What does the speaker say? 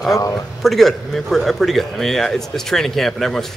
Pretty good. I mean, pretty good. I mean, yeah, it's training camp, and everyone's